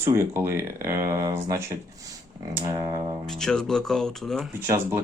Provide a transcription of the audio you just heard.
Коли, значить, Під час блекауту, да? Під час.